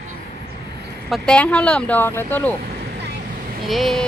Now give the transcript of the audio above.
บักแตงเขาเริ่มดอกแล้วตัวลูก นี่เด้